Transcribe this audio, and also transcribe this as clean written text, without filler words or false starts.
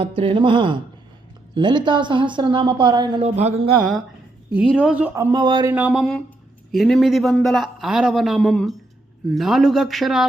మాత్రే నమః. లలితా సహస్రనామ పారాయణలో భాగంగా ఈరోజు అమ్మవారి నామం 806వ నామం, 4 అక్షరాల.